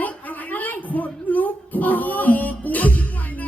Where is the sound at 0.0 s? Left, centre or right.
Left.